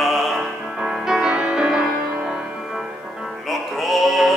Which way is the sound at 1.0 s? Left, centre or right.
Centre.